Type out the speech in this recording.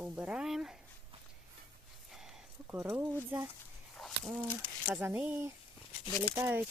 Убираємо. Кукурудза, о, фазани долітають.